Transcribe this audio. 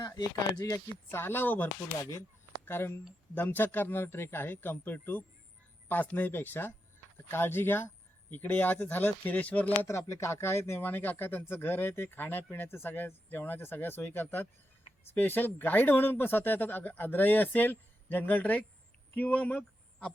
एक काळजी घ्या की चालावं भरपूर लागेल, कारण दमछाक करणारा ट्रेक आहे कम्पेअर टू पाचनईपेक्षा. तर काळजी घ्या. इकडे यायचं झालं खिरेश्वरला तर आपले काका आहेत, नेमाने काका, त्यांचं घर आहे. ते खाण्यापिण्याचं सगळ्या जेवणाच्या सगळ्या सोयी करतात. स्पेशल गाईड म्हणून पण स्वतः येतात. आदराई असेल जंगल ट्रेक किंवा मग.